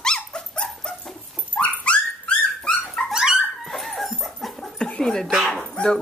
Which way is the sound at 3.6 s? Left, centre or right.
Centre.